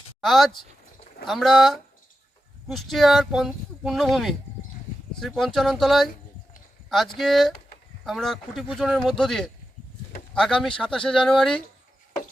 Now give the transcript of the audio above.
আজ আমরা কুষ্টিয়ার পুণ্যভূমি শ্রী পঞ্চাননতলায় আজকে আমরা খুঁটি পূজনের মধ্য দিয়ে আগামী 27শে জানুয়ারি।